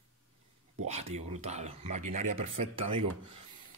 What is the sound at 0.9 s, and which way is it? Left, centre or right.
Speech, centre.